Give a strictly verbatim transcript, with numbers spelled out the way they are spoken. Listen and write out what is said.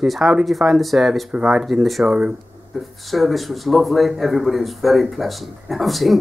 Is how did you find the service provided in the showroom? The service was lovely, everybody was very pleasant. I was in.